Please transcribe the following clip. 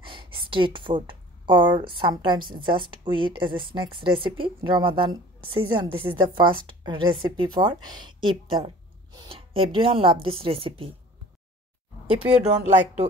Street food, or sometimes just we eat as a snacks recipe. In Ramadan season, this is the first recipe for Iftar. Everyone love this recipe. If you don't like to